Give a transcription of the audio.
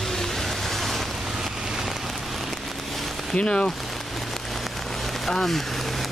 You know,